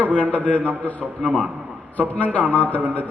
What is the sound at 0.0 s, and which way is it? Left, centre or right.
Speech, left.